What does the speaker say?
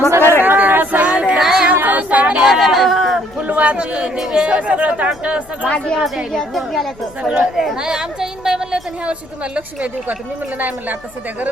फुलवाती, दिवे, सगळं ताट, सगळं. नाही, आमच्या इनबाई म्हणलं तर ह्या वर्षी तुम्हाला लक्ष्मी देऊ का? तर मी म्हणलं नाही, म्हणलं आता सध्या गरज.